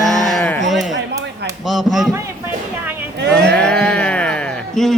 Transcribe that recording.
โอเค มอบให้ใคร มอบให้ ให้แฟนพี่ยาไง เอ้ ที่